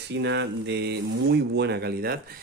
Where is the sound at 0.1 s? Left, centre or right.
Right.